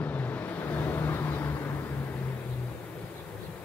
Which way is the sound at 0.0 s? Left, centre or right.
Left.